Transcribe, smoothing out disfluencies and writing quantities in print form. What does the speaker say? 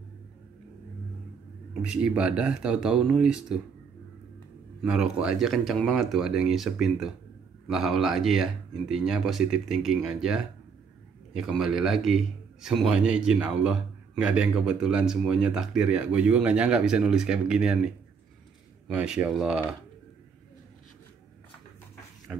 Habis ibadah tahu-tahu nulis tuh. Nah, rokok aja kencang banget tuh, ada yang ngisepin tuh. La haula aja ya, intinya positive thinking aja. Ya kembali lagi, semuanya izin Allah, nggak ada yang kebetulan, semuanya takdir ya. Gue juga nggak nyangka bisa nulis kayak beginian nih. Masya Allah.